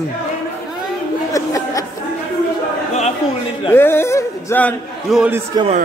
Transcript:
No, I'm foolishness. Yeah, John, you hold this camera.